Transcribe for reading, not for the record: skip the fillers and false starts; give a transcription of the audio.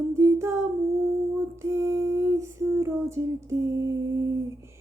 견디다 못해 쓰러질 때.